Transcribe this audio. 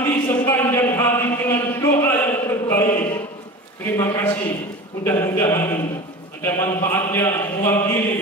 Sepanjang hari dengan doa yang terbaik. Terima kasih. Mudah-mudahan ada manfaatnya mewakili.